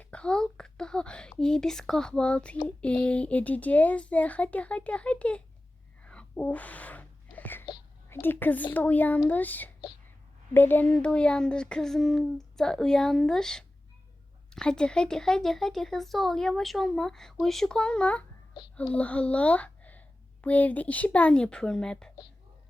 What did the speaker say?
Kalk, daha iyi biz kahvaltı edeceğiz de hadi hadi hadi. Of. Hadi kızı da uyandır. Beren'i de uyandır. Kızını da uyandır. Hadi hadi hadi hadi, hızlı ol, yavaş olma. Uyuşuk olma. Allah Allah. Bu evde işi ben yapıyorum hep.